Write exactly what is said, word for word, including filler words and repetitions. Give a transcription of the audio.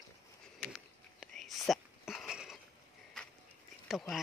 Isa. Ito.